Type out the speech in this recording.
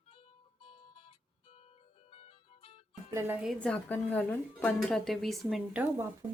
आपल्याला हे झाकण घालून 15 ते 20 मिनटं वाफून.